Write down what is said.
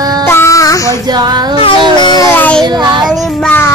Wa ja'alna al-laila.